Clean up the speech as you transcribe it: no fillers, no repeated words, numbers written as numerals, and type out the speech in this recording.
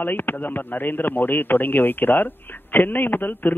பிரதமர் நரேந்திர மோடி தொடங்கி வைக்கிறார். சென்னை முதல்